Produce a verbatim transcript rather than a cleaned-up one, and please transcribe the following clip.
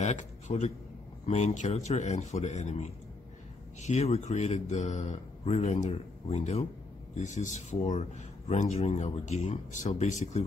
For the main character and for the enemy. Here we created the re-render window. This is for rendering our game. So basically